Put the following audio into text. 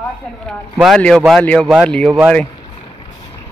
बाहर लियो, बाहर लियो, बाहर लियो, बाहर।